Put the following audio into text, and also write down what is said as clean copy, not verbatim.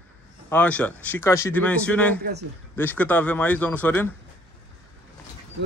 Așa, și ca și dimensiune, deci cât avem aici, domnul Sorin?